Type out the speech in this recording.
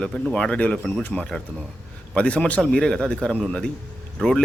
Development, నువ్వు water development గురించి మాట్లాడుతున్నావు. 10 సంవత్సరాలు మీరే కదా అధికారంలో ఉన్నది. రోడ్లు.